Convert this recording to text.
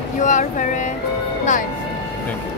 You are very nice. Thank you.